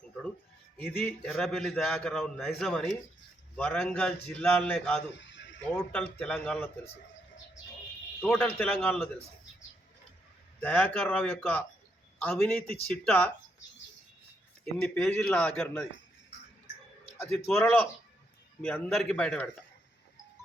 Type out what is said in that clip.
ఉంటాడు. ఇది ఎర్రబెల్లి దయాకర్రావు నైజం అని వరంగల్ జిల్లాలనే కాదు, టోటల్ తెలంగాణలో తెలుసు. టోటల్ తెలంగాణలో తెలుసు. దయాకర్ రావు యొక్క అవినీతి చిట్టా ఇన్ని పేజీలు నా దగ్గర ఉన్నది. అతి త్వరలో మీ అందరికీ బయట పెడతా.